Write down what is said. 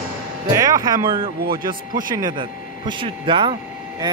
The air hammer will just push it down.